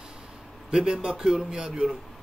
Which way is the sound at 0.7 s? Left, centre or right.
Right.